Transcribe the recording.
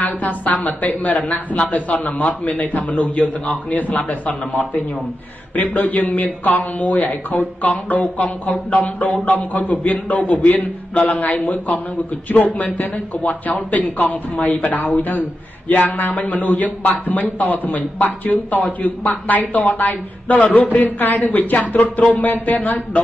ថាសមតិមរណៈ ស្លាប់ដោយសន្មត់ មានន័យថាមនុស្សយើងទាំងអស់គ្នាស្លាប់ដោយសន្មត់ទេញោម។ ប្រៀបដូចយើងមានកង់មួយ ឯខូចកង់ដូរកង់ ខូចដុំដូរដុំ ខូចពវៀនដូរពវៀន ដល់ថ្ងៃមួយកង់ហ្នឹងវាក៏ជ្រោកមែនទេ ក៏វត្តចោលទិញកង់ថ្មីបដ ாய் ទៅ។ យ៉ាងណាមិញមនុស្សយើងបាក់ថ្មិញតថ្មិញ បាក់ជើងតជើង បាក់ដៃតដៃ ដល់រូបរាងកាយនឹងវាចាស់ទ្រុឌទ្រោមមែនទែនហើយ។